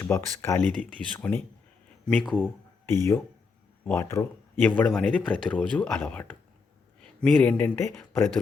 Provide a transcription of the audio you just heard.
Box ఖాళీది తీసుకొని మీకు టీయో వాటరో ఇవ్వడం అనేది ప్రతిరోజు అలవాటు. మీరేంటంటే ప్రతి.